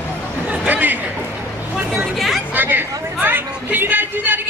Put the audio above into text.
Let me hear it. You want to hear it again? Again. All right, can you guys do that again?